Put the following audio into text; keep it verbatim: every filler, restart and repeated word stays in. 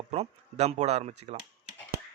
அப்புறம் தம் போட ஆரம்பிச்சுக்கலாம்.